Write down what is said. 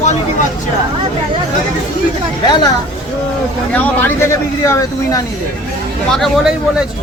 Quality বাচ্চা বেলা আমার বাড়ি থেকে বিক্রি হবে, তুমি না নিলে। তোমাকে বলেই বলেছি।